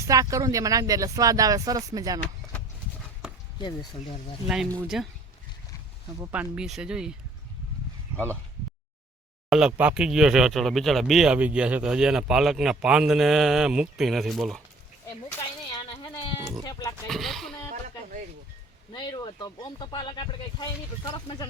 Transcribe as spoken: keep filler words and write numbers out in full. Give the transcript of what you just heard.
શાક કરું ને તેમાં નાખ દે એટલે સ્વાદ આવે સરસ મજાનો. લાઈમું છે, પપ્પાને બીસે જોઈએ. હાલો. પાલક પાકી ગયો છે અત્યારે, બિચારા બે આવી ગયા છે, તો હજી એના પાલકના પાંદને મુકતી નથી, બોલો. એ મુકાય નહીં આને હે ને, થેપલા કઈ નાખ્યું ને તો કઈ નહીં રહ્યો તો ઓમ તો પાલક આપણે કઈ ખાય નહીં, પણ સરસ મજાનો.